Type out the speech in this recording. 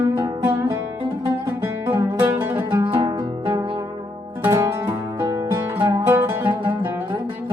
(no speech)